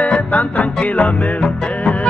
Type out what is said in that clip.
Tan tranquilamente.